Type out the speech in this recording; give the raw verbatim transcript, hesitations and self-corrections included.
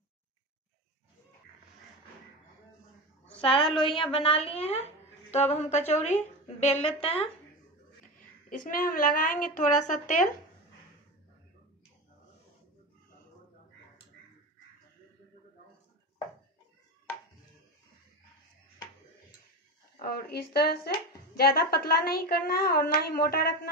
सारा लोइयां बना लिए हैं। तो अब हम कचौड़ी बेल लेते हैं। इसमें हम लगाएंगे थोड़ा सा तेल। और इस तरह से ज़्यादा पतला नहीं करना है और ना ही मोटा रखना।